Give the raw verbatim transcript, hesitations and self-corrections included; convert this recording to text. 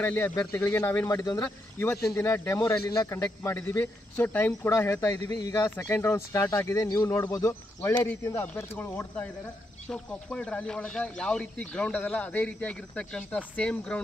Rally ಅಭ್ಯರ್ಥಿಗಳಿಗೆ ನಾವೇನು ಮಾಡಿದ್ವಿ ಅಂದ್ರೆ ಇವತ್ತಿನ ದಿನ ಡೆಮೋ ರ್ಯಾಲಿನ ಕಂಡಕ್ಟ್ ಮಾಡಿದ್ದೀವಿ. ಸೊ ಟೈಮ್ ಕೂಡ ಹೇಳ್ತಾ ಇದ್ದೀವಿ. ಈಗ second round start ಆಗಿದೆ. ನೀವು ನೋಡ್ಬೋದು ಒಳ್ಳೆ ರೀತಿಯಿಂದ ಅಭ್ಯರ್ಥಿಗಳು ಓಡ್ತಾ ಇದ್ದಾರೆ. ಸೊ ಕೊಪ್ಪಳ ರ್ಯಾಲಿ ಒಳಗೆ ಯಾವ ರೀತಿ ಗ್ರೌಂಡ್ ಅದಲ್ಲ ಅದೇ ರೀತಿಯಾಗಿರ್ತಕ್ಕಂಥ ಸೇಮ್ ಗ್ರೌಂಡ್.